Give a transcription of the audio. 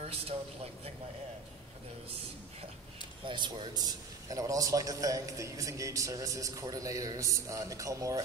First, I would like to thank my aunt for those nice words. And I would also like to thank the YouthNgage Services coordinators, Nicole Moore